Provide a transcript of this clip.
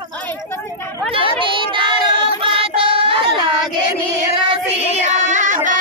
कधी तारो पातो लागे नी रसिया।